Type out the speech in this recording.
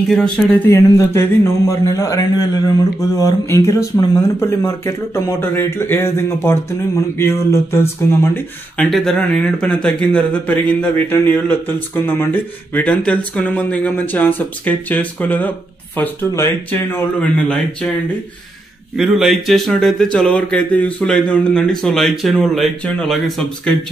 ఈరోజు అయితే 8వ తేదీ నవంబర్ నెల 2023 బుధవారం. ఇంకరోజు మనం మదనపల్లి మార్కెట్లో టమోటా రేట్లు ఏ విధంగా పడుతున్నాయి మనం ఏ ఊళ్ళో తెలుసుకుందామండి. అంటే ధర నిన్నటిపైన తగ్గిందా లేదా పెరిగిందా వీటిని ఏ ఊళ్ళో తెలుసుకుందామండి. వీటిని తెలుసుకునే ముందు ఇంకా మంచి సబ్స్క్రైబ్ చేసుకోలేదా, ఫస్ట్ లైక్ చేయని వాళ్ళు వెంటనే లైక్ చేయండి. మీరు లైక్ చేసినట్టయితే చాలా వరకు అయితే యూస్ఫుల్ అయితే ఉంటుందండి. సో లైక్ చేయని వాళ్ళు లైక్ చేయండి, అలాగే సబ్స్క్రైబ్.